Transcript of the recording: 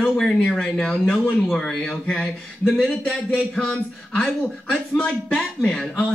Nowhere near right now. No one worry, okay? The minute that day comes, it's like Batman. I'll